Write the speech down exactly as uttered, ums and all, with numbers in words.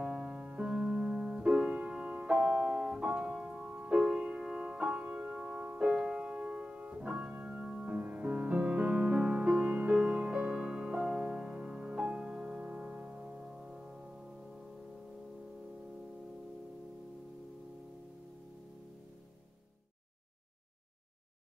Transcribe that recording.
(no speech)